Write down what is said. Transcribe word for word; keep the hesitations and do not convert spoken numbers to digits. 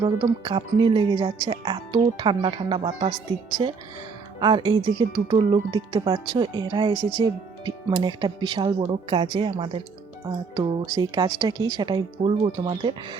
একদম কাঁপনি লেগে যাচ্ছে, এত ঠান্ডা ঠান্ডা বাতাস দিচ্ছে। আর এইদিকে দুটো লোক দেখতে পাচ্ছ, এরা এসেছে মানে একটা বিশাল বড় কাজে আমাদের। তো সেই কাজটা কি সেটাই বলবো তোমাদের।